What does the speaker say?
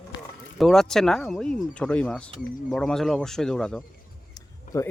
দৌড়াচ্ছে না, ওই ছোটোই মাছ, বড় মাছ হলে অবশ্যই দৌড়াতো। তো।